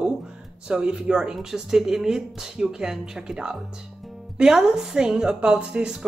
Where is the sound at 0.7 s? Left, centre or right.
Right.